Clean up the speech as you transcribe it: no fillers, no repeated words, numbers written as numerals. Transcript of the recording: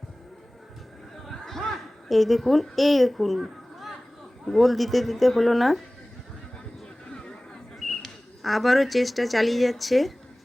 এই দেখুন, এই দেখুন, গোল দিতে দিতে হলো না, আবারও চেষ্টা চালিয়ে যাচ্ছে।